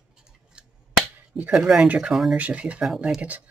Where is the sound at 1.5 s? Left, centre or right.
Centre.